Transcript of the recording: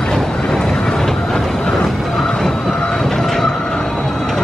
(no speech)